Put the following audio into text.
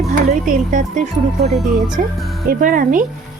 ভালোই তেল টানতে শুরু করে দিয়েছে। এবার আমি